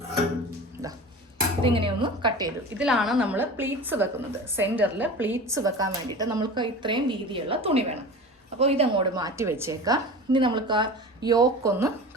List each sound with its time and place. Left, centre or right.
1.6 s a woman's voice: centre
2.7 s a woman's voice: centre